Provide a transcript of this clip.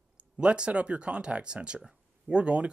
Let's set up your contact sensor. We're going to